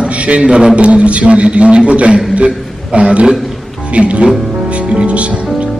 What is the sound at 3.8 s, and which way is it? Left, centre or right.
Speech, right.